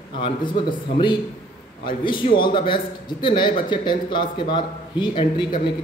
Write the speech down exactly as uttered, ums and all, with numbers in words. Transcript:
And this was the summary. I wish you all the best. जितने नए बच्चे tenth class के बाद ही एंट्री करने की।